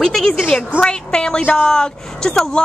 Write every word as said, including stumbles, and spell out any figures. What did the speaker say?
We think he's gonna be a great family dog, just a